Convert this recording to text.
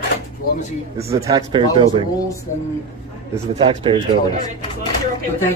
As long as he This is a taxpayer's building. Rules, then This is a taxpayer's building. All right, as long as you're okay with.